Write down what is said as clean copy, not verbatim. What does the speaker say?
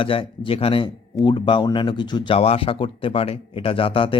যায়, যেখানে উট বা অন্যান্য কিছু যাওয়া আসা করতে পারে। এটা যাতায়াতের।